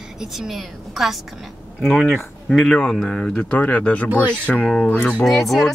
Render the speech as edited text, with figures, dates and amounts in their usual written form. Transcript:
Этими указками. Ну, у них миллионная аудитория, даже больше, чем у любого блогера.